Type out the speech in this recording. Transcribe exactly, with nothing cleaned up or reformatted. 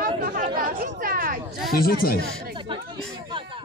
Kochana, rzucaj! Ty rzucaj.